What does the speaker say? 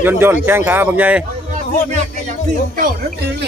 ย่นๆ แข้งขาบักใหญ่